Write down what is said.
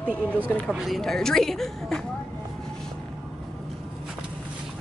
The angel's gonna cover the entire tree.